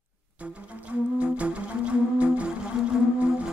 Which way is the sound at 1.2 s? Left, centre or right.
Right.